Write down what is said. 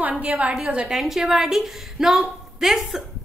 Concave RD or a 10 shape RD. Now this